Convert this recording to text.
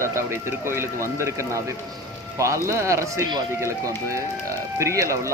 தாத்தாவுடைய திருக்கோயிலுக்கு வந்திருக்குன்னாவே பல அரசியல்வாதிகளுக்கு வந்து பெரிய லெவலில்.